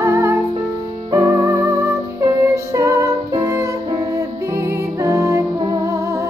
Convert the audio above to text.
And he shall give thee thy heart's.